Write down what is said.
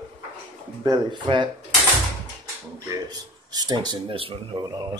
Belly fat. Okay, stinks in this one. Hold on.